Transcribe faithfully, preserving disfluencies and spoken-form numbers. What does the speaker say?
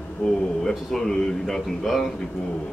뭐 웹소설이라든가 그리고.